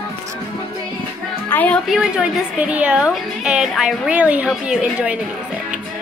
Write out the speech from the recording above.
I hope you enjoyed this video, and I really hope you enjoy the music.